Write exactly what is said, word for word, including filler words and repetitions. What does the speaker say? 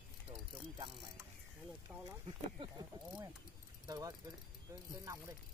Đồ chúng chăng mẹ. Nó là to lắm. Từ cứ cứ cứ nong đi.